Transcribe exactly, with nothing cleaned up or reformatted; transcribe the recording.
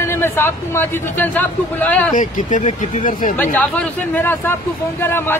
मैं साहब को, माजिद हुसैन साहब को बुलाया। कितने कितने देर कितनी देर से? मैं जाफर हुसैन मेरा साहब को फोन करा।